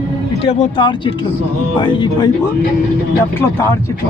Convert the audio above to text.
ఇటేమో తాడి చెట్లు, ఈ పైపు లెఫ్ట్లో తాడి చెట్లు.